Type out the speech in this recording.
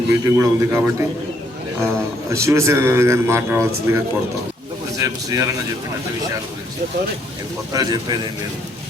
Meeting కూడా ఉంది కాబట్టి శివసేన గారిని మాట్లాడవలసిందిగా కోరుతాం. సేపు శ్రీహరణ చెప్పిన అన్ని విషయాల గురించి నేను కొత్తగా చెప్పేది ఏం లేదు.